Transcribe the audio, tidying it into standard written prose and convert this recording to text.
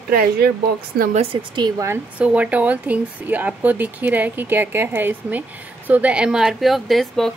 Treasure box number 61. So what all things आपको दिख ही रहा है कि क्या क्या है इसमें। So the MRP of this box